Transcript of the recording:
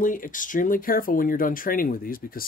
Extremely careful when you're done training with these, because